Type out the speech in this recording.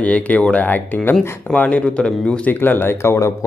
ஏகேவோட ஆக்டிங்கில் நம்ம அனிருத்தோட மியூசிக்கில் லைக்காவோட.